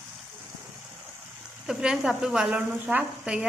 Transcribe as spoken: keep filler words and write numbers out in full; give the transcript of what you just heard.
તો ફ્રેન્ડ્સ, આપણું વાલોળનું શાક તૈયાર.